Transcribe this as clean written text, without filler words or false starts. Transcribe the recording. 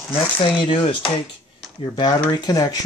Next thing you do is take your battery connection.